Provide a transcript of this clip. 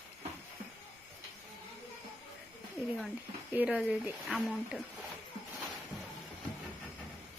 ఇదిగోండి ఈరోజు ఇది అమౌంట్.